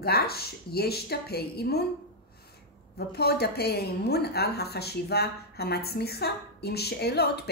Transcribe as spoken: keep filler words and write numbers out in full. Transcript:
מוגש יש דפי אימון, ופה דפי האימון על החשיבה המצמיחה עם שאלות.